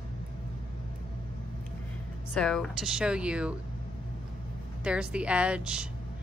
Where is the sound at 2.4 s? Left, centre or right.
Centre.